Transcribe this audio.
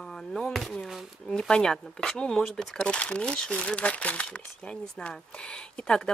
Но непонятно, почему, может быть, коробки меньше уже закончились, я не знаю. Итак,